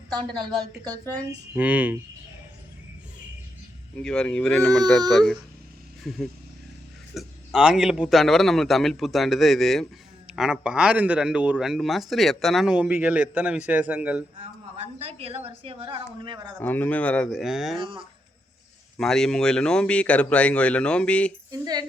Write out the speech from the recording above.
புத்தாண்டு நல்வாழ்த்துக்கள் ஃப்ரெண்ட்ஸ். இங்கே பாருங்க, இவர் என்ன பண்ணுறாரு பாருங்க. ஆங்கில புத்தாண்டு விட நம்மளுக்கு தமிழ் புத்தாண்டு தான் இது. ஆனால் பாரு, இந்த ஒரு 2 மாசத்துல எத்தனை நோம்பிகள், எத்தனை விசேஷங்கள். ஆமா, வந்தா இப்ப எல்லாம் வரிசையா வரும். ஆனா ஒண்ணுமே வராது. ஒன்றுமே வராது. ஆ? ஆமா. மாரியம்மன் கோயிலில் நோம்பி, கருப்புராயன் கோயிலில் நோம்பி. இந்த 2.